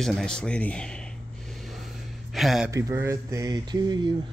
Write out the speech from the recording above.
She's a nice lady. Happy birthday to you.